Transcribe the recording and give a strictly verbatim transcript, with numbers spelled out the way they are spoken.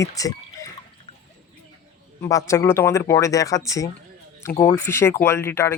দিচ্ছে। বাচ্চাগুলো তোমাদের পরে দেখাচ্ছি। গোল্ড ফিশের কোয়ালিটিটা।